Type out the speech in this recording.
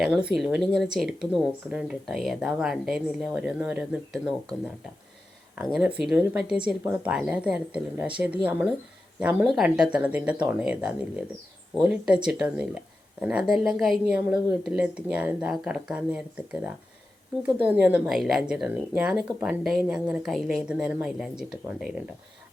ഞങ്ങൾ ഫിലുവിനിങ്ങനെ ചെരുപ്പ് നോക്കണുണ്ട് കേട്ടോ, ഏതാ വേണ്ടതെന്നില്ല, ഓരോന്ന് ഓരോന്ന് ഇട്ട് നോക്കുന്ന കേട്ടോ. അങ്ങനെ ഫിലുവിന് പറ്റിയ ചെരുപ്പുകൾ പല തരത്തിലുണ്ട്. പക്ഷേ ഇത് നമ്മൾ കണ്ടെത്തണം ഇതിന്റെ തുണ ഏതാന്നുള്ളത്. ഓലിട്ട് വെച്ചിട്ടൊന്നുമില്ല. അങ്ങനെ അതെല്ലാം കഴിഞ്ഞ് നമ്മൾ വീട്ടിലെത്തി. ഞാനെന്താ കിടക്കാൻ നേരത്തേക്ക് ഇതാ എനിക്ക് തോന്നി ഒന്ന് മൈലാഞ്ചി ഇടണം. ഞാനൊക്കെ പണ്ടേ ഞാൻ അങ്ങനെ കയ്യിൽ ഏത് നേരം മൈലാഞ്ചി ഇട്ട് കൊണ്ടുവരുന്നുണ്ടോ.